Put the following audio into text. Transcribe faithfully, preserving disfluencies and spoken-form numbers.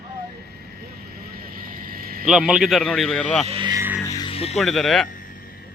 ಎಲ್ಲ ಮಲಗಿದ್ದಾರೆ ನೋಡಿ, ಇವಾಗೆಲ್ಲ ಕೂತ್ಕೊಂಡಿದ್ದಾರೆ.